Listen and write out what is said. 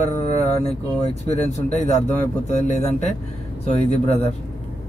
నీకు ఎక్స్పీరియన్స్ ఉంటే ఇది అర్థమైపోతుంది, లేదంటే సో ఇది బ్రదర్.